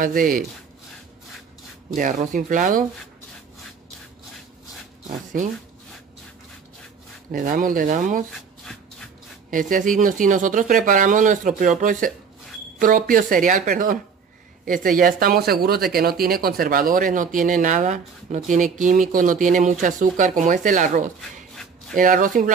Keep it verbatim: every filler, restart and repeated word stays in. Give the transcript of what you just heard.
De, de arroz inflado. Así. Le damos, le damos. Este así, si nosotros preparamos nuestro propio, propio cereal, perdón. Este, ya estamos seguros de que no tiene conservadores, no tiene nada, no tiene químicos, no tiene mucho azúcar, como este el arroz. El arroz inflado.